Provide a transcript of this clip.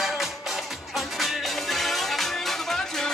I'm feeling down, about you.